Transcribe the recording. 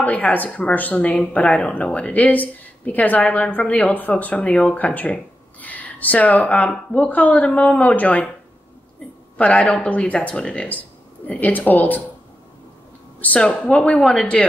Probably has a commercial name, but I don't know what it is because I learned from the old folks from the old country. So we'll call it a Momojoint, but I don't believe that's what it is. It's old. So what we want to do